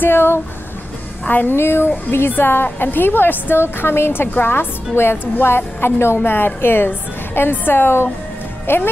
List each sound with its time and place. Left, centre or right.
0.0 s a woman's voice: left
1.2 s a woman's voice: left
1.6 s a woman's voice: left